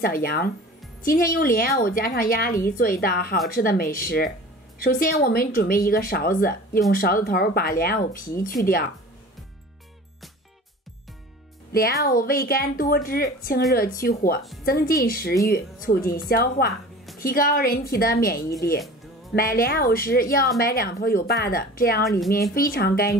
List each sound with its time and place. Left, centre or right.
0.0 s speech: left
11.7 s speech: left